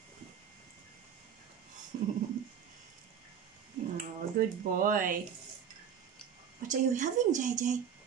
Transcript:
Oh, good boy. What are you having, JJ?